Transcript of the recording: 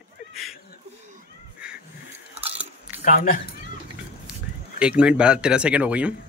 काम ना। 1 minute 12-13 second हो गई हैं।